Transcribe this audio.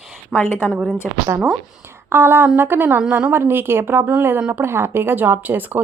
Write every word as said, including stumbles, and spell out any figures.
మళ్ళీ తన గురించి చెప్తాను. అలా అన్నాక నేను అన్నాను, మరి నీకు ఏ ప్రాబ్లం లేదన్నప్పుడు హ్యాపీగా జాబ్ చేసుకో.